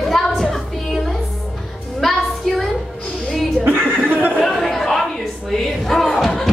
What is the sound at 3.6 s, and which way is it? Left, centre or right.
Music, right.